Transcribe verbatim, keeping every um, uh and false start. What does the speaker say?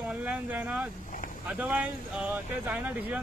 Online जायना, otherwise ते जायना डिसिजन.